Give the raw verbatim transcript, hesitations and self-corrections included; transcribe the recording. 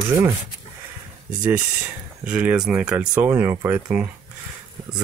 Пружины. Здесь железное кольцо у него, поэтому.